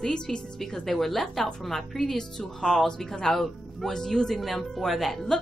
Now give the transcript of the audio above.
These pieces because they were left out from my previous two hauls because I was using them for that look.